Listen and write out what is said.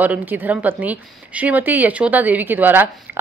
और उनकी धर्मपत्नी श्रीमती यशोदा देवी के द्वारा।